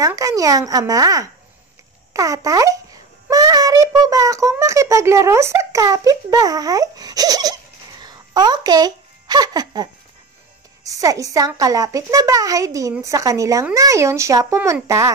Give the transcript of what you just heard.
Ng kanyang ama. "Tatay, maaari po ba akong makipaglaro sa kapitbahay?" "Okay." Sa isang kalapit na bahay din sa kanilang nayon siya pumunta.